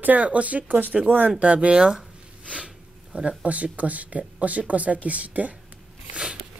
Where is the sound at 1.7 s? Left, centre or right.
Centre.